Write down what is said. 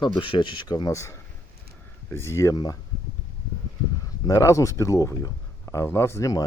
Дощечечка в нас з'ємна. Не разом з підлогою, а в нас знімає.